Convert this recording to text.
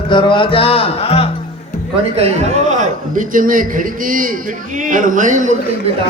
दरवाजा। हा। कोनी काई? हो। बीच में खिड़की। खिड़की। अन माई मूर्ति बिठा।